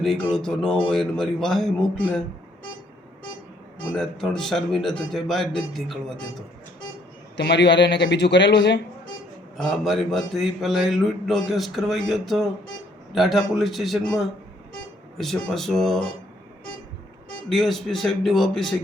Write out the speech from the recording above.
નીકળો તો ન હોય અને મારી વાહે મોકલે. મને 3-4 મહિના તો ત્યાં બહાર નથી નીકળવા દેતો. તમારી વારે એને કંઈ બીજું કરેલું છે? હા, મારી માથે એ પહેલાં એ લૂંટનો કેસ કરવા ગયો હતો દાઠા પોલીસ સ્ટેશનમાં, પછી પાછો ડીએસપી સાહેબની ઓફિસે.